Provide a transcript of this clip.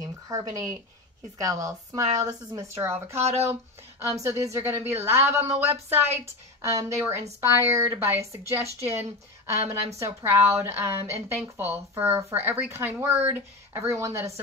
Carbonate. He's got a little smile. This is Mr. Avocado. So these are going to be live on the website. They were inspired by a suggestion, and I'm so proud and thankful for every kind word, everyone that has